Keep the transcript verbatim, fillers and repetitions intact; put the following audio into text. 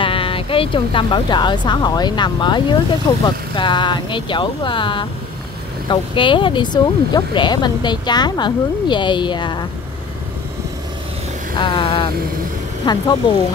À, cái trung tâm bảo trợ xã hội nằm ở dưới cái khu vực à, ngay chỗ à, cầu Ké đi xuống một chút rẽ bên tay trái mà hướng về à, à, thành phố Buồn.